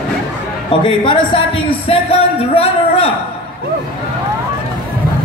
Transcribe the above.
Okay, para sa ating second runner-up.